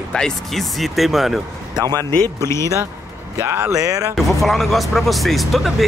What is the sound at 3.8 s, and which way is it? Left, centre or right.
Speech, right.